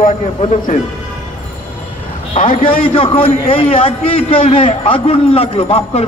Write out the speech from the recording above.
আগে বলেছেন, আগেই যখন এই একই ট্রেনে আগুন লাগলো, মাফ করবেন।